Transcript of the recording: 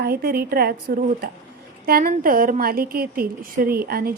काहीतरी ट्रॅक सुरू होता. त्यानंतर मालिकेतील श्री आणि.